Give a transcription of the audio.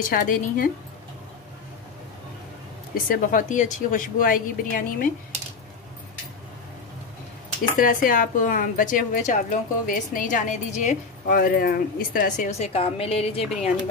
बिछा देनी है, इससे बहुत ही अच्छी खुशबू आएगी बिरयानी में। इस तरह से आप बचे हुए चावलों को वेस्ट नहीं जाने दीजिए और इस तरह से उसे काम में ले लीजिए बिरयानी।